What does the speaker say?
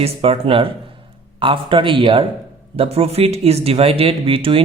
His partner. After a year, the profit is divided between.